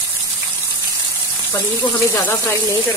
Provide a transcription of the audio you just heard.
पनीर को हमें ज़्यादा फ्राई नहीं करना।